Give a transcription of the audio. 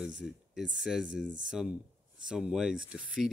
It says in some ways defeating.